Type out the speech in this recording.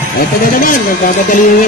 Ito na naman, nagmamadali.